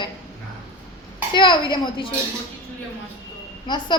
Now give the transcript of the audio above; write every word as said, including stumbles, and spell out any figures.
સેવા આવી દે મોતીચૂર. મસ્ત.